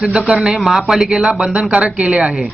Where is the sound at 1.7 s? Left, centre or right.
Centre.